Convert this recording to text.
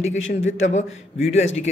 Integration with our VideoSDK.